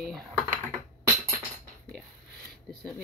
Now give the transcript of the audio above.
Yeah, they sent me.